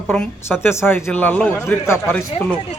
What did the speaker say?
సత్యసాయి జిల్లాల్లో ఉద్రిక్త పరిస్థితులు.